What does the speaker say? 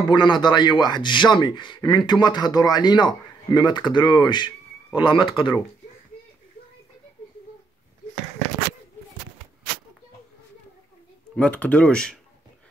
ولا نهضر اي واحد، jamais. Mais نتوما تهضروا علينا، mais ما تقدروش، والله ما تقدروا. ما تقدروش.